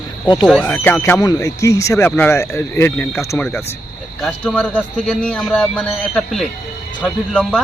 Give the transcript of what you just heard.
কত কেমন কি হিসাবে আপনারা রেট নেন কাস্টমারের কাছে? কাস্টমারের কাছ থেকে নিয়ে আমরা মানে একটা প্লেট 6 ফিট লম্বা।